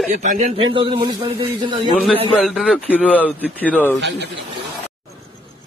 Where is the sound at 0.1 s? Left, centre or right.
Right.